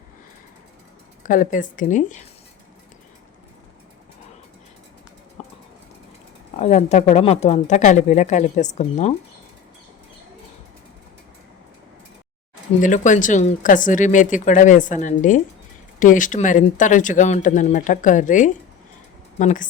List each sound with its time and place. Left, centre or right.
1.2 s speech: left
5.4 s a sound: left
6.6 s speech: left
12.8 s speech: left